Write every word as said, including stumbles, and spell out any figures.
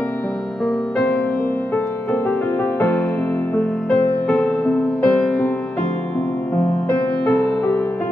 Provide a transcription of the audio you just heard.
(no speech)